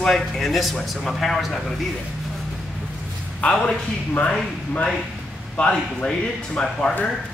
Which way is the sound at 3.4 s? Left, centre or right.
Centre.